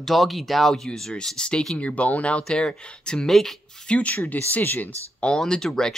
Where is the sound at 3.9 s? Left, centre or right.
Left.